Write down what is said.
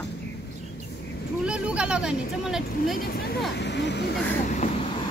ठुलो लुगा लगायो भने चाहिँ मलाई ठुलै देख्छ नि त, मोटै देख्छ।